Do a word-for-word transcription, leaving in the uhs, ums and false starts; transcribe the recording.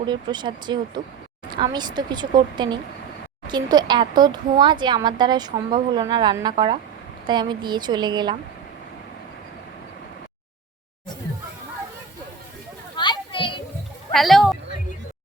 ঠাকুরের প্রসাদ যেহেতু, আমিষ তো কিছু করতে নেই। কিন্তু এত ধোঁয়া যে আমার দ্বারা সম্ভব হলো না রান্না করা, তাই আমি দিয়ে চলে গেলাম। হ্যালো।